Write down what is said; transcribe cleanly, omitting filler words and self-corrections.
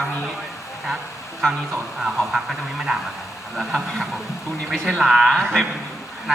ราวนี้ ครับคราวนี้โสดหอพักก็จะไม่มาด่าเราแล้ว เหรอครับ ครับผม พรุ่งนี้ไม่ใช่หลาเต็ม